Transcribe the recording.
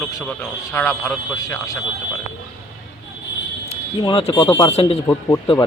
লোকসভা কেন, সারা ভারতবর্ষে আশা করতে পারে। কি মনে হচ্ছে কত পার্সেন্টেজ ভোট পড়তে পারে?